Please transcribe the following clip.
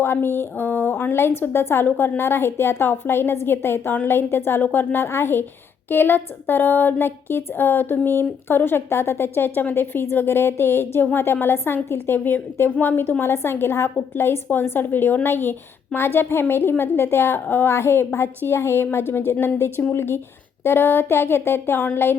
आम्ही ऑनलाईनसुद्धा चालू करणार आहे. ते आता ऑफलाईनच घेत आहेत, ऑनलाईन ते चालू करणार आहे. केलंच तर नक्कीच तुम्ही करू शकता. आता त्याच्या याच्यामध्ये फीज वगैरे ते जेव्हा त्या मला सांगतील तेव्हा मी तुम्हाला सांगेल. हा कुठलाही स्पॉन्सर्ड व्हिडिओ नाही आहे. माझ्या फॅमिलीमधले त्या आहे, भाची आहे माझी, म्हणजे नंदेची मुलगी, तर त्या घेत आहेत त्या ऑनलाईन.